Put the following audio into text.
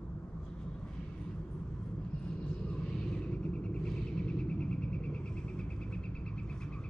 (no speech)